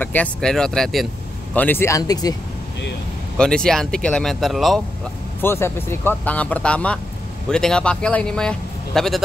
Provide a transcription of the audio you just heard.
Cash, kredit road. Kondisi antik sih. Iya. Kondisi antik, kilometer low, full service record, tangan pertama. Udah tinggal pakai lah ini mah ya. Tapi tetap.